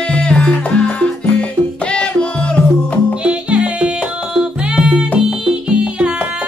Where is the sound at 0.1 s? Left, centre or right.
Centre.